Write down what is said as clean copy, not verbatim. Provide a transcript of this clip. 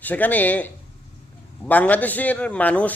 সেখানে বাংলাদেশের মানুষ।